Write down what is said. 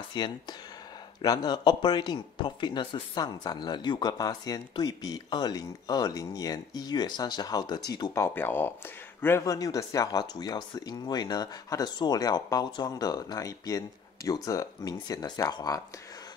仙。然而，operating profit 呢是上涨了6个巴仙，对比2020年1月30号的季度报表哦。Revenue 的下滑主要是因为呢，它的塑料包装的那一边有着明显的下滑。